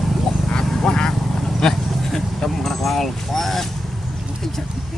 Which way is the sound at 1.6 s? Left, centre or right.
Centre.